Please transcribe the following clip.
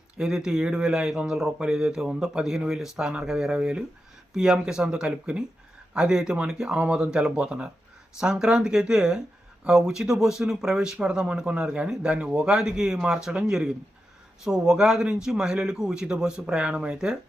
ఏదైతే 7,500 రూపాయలు ఏదైతే ఉందో 15,000 ఇస్తా అన్నారు కదా, 20,000 పిఎం కిసాన్తో కలుపుకుని అది అయితే మనకి ఆమోదం తెలపబోతున్నారు. సంక్రాంతికి అయితే ఉచిత బస్సును ప్రవేశపెడదాం అనుకున్నారు, కానీ దాన్ని ఉగాదికి మార్చడం జరిగింది. సో ఉగాది నుంచి మహిళలకు ఉచిత బస్సు ప్రయాణం అయితే.